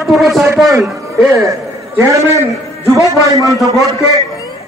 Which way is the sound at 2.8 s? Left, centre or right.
Left.